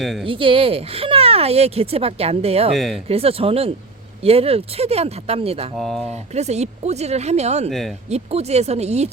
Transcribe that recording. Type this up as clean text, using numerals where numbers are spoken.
이게 하나의 개체밖에 안 돼요. 네. 그래서 저는 얘를 최대한 다 땁니다. 아. 그래서 잎꽂이를 하면 네. 잎꽂이에서는 이